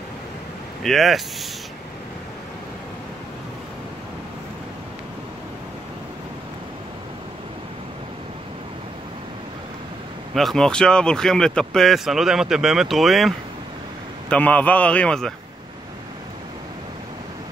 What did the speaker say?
Yes! אנחנו עכשיו הולכים לטפס, אני לא יודע אם אתם באמת רואים את המעבר הרים הזה.